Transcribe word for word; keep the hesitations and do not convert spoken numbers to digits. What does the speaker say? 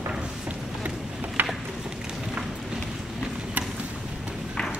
(no speech)